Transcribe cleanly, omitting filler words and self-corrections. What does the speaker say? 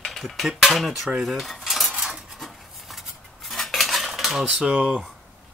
The tip penetrated. Also.